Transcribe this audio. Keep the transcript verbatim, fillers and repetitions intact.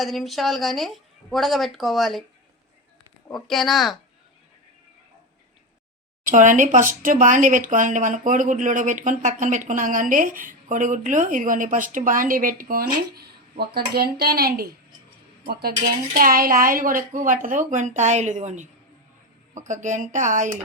పది నిమిషాలు కానీ ఉడకబెట్టుకోవాలి, ఓకేనా? చూడండి, ఫస్ట్ బాండి పెట్టుకోవాలండి. మనం కోడిగుడ్లు ఉడకబెట్టుకొని పక్కన పెట్టుకున్నాం కండి కోడిగుడ్లు. ఇదిగోండి, ఫస్ట్ బాండి పెట్టుకొని ఒక గంటేనండి, ఒక గంట ఆయిల్. ఆయిల్ కూడా ఎక్కువ పట్టదు, గంట ఆయిల్. ఇదిగోండి, ఒక గంట ఆయిల్.